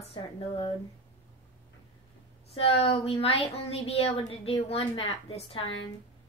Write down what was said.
It's starting to load. So we might only be able to do one map this time.